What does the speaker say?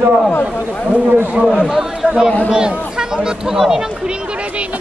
산도 토건이랑 그림 그려져 있는.